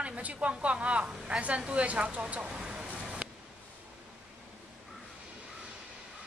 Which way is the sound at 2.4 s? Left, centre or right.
Centre.